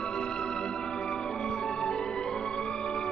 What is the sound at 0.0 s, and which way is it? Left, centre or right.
Music, centre.